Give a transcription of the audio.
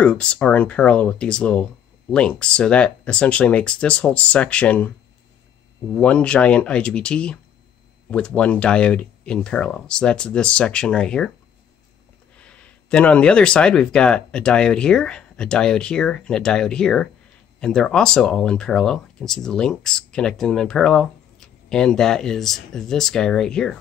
Groups are in parallel with these little links. So that essentially makes this whole section one giant IGBT with one diode in parallel. So that's this section right here. Then on the other side, we've got a diode here, a diode here, and a diode here. And they're also all in parallel. You can see the links connecting them in parallel. And that is this guy right here.